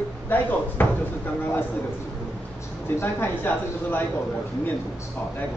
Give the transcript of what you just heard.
LIGO 指的就是刚刚那四个字。简单看一下，这个就是 LIGO 的平面图，哦，LIGO。